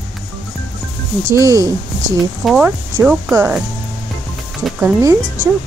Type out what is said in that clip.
J. J for joker. Joker means joker.